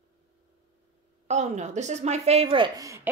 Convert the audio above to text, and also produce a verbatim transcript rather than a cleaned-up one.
Oh no, this is my favorite.